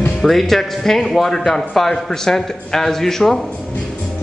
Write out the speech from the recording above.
Latex paint watered down 5% as usual.